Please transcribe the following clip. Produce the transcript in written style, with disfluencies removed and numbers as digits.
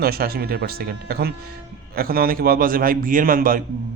980 metre per second. এখন অনেকে বলবা যে ভাই, ভি এর মান।